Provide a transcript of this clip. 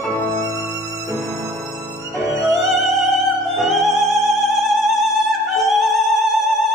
(no speech)